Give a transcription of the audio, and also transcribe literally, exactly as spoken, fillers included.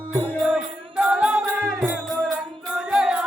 అయ్యో ఇంతలో.